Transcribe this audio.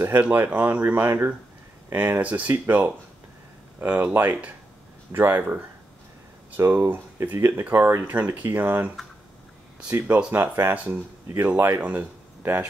A headlight on reminder, and it's a seatbelt light driver. So if you get in the car, you turn the key on, seatbelt's not fastened, you get a light on the dash.